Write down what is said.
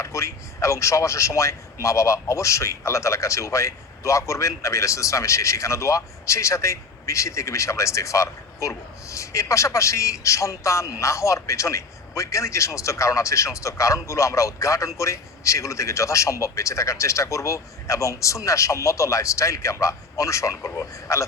করি এবং সহবাসের সময় মা বাবা অবশ্যই আল্লাহ তাআলার কাছে উভয়ে দোয়া করবেন, নবী আলাইহিস সালামের সেই শেখানো দোয়া, সেই সাথে বেশি থেকে বেশি আমরা ইস্তেগফার করব। এর পাশাপাশি সন্তান না হওয়ার পেছনে বৈজ্ঞানিক যে সমস্ত কারণ আছে সে সমস্ত কারণগুলো আমরা উদ্ঘাটন করে সেগুলো থেকে যথাসম্ভব বেঁচে থাকার চেষ্টা করব এবং সুন্নাহ সম্মত লাইফস্টাইলকে আমরা অনুসরণ করব। আল্লাহ।